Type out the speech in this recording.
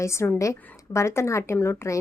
వయసు నుండే భరతనాట్యంలో ట్రైనింగ్.